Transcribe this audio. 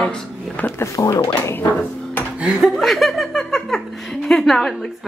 You put the phone away. Now it looks